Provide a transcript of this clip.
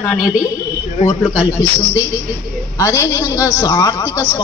అనేది కోర్టులు కల్పిస్తుంది. అదేవిధంగా ఆర్థిక.